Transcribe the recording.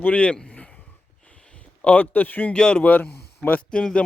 Buraya altta sünger var. Bastığınız zaman.